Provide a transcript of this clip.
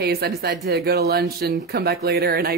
Case I decided to go to lunch and come back later and I